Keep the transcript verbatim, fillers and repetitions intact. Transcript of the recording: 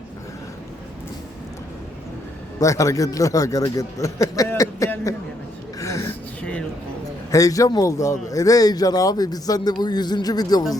Bak hareketlere bak, hareketlere. Bayağıdır gelmiyorum ya ben. Biraz şey oldu. Heyecan mı oldu abi? E ne heyecan abi? Biz sen de bu yüzüncü videomuz.